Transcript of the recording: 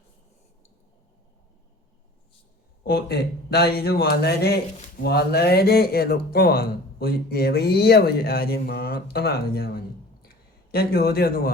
Okay, ഇത് വളരെ വളരെ എളുപ്പമാണ്. ഒരു ചെറിയ ഒരു കാര്യം മാത്രം അറിഞ്ഞാൽ മതി. ഞാൻ ചോദ്യം ഒന്ന്.